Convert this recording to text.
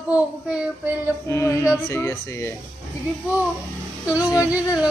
Po ako kay Ophelia po. Sabi ko, Sige, sige. Sige po, tulungan niyo na lang.